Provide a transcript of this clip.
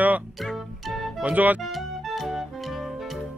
먼저 가.